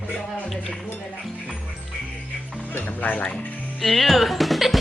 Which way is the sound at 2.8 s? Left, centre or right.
Left.